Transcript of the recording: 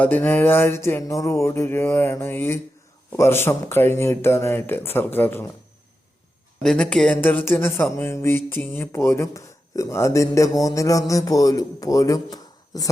17,800 കോടി രൂപയാണ് ഈ വർഷം കഴിഞ്ഞു കിട്ടാനായിട്ട് സർക്കാരിന്. അതിന് കേന്ദ്രത്തിനെ സമീപിച്ചെങ്കിൽ പോലും അതിന്റെ മൂന്നിലൊന്ന് പോലും.